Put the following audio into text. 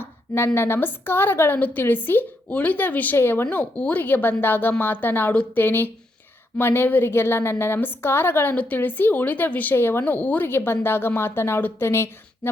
ನನ್ನ ನಮಸ್ಕಾರಗಳನ್ನು ತಿಳಿಸಿ, ಉಳಿದ ವಿಷಯವನ್ನು ಊರಿಗೆ ಬಂದಾಗ ಮಾತನಾಡುತ್ತೇನೆ. ಮನೆಯವರಿಗೆಲ್ಲ ನನ್ನ ನಮಸ್ಕಾರಗಳನ್ನು ತಿಳಿಸಿ, ಉಳಿದ ವಿಷಯವನ್ನು ಊರಿಗೆ ಬಂದಾಗ ಮಾತನಾಡುತ್ತೇನೆ.